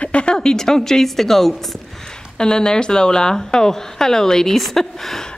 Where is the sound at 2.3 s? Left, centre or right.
Centre.